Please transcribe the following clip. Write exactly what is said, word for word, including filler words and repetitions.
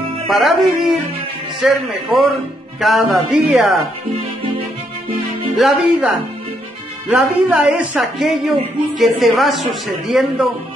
Para vivir y ser mejor cada día. La vida, la vida es aquello que te va sucediendo.